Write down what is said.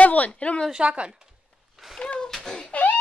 Evelyn, hit him with a shotgun. No.